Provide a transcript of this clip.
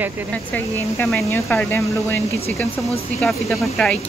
अच्छा, ये इनका मेन्यू कार्ड है। हम लोगों ने इनकी चिकन समोसी काफ़ी दफ़ा ट्राई की।